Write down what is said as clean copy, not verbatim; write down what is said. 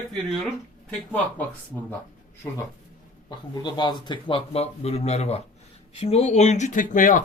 Veriyorum tekme atma kısmında. Şurada. Bakın, burada bazı tekme atma bölümleri var. Şimdi o oyuncu tekmeyi.